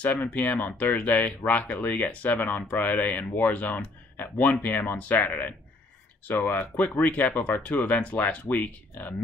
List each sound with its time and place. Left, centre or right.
0.0 s speech: left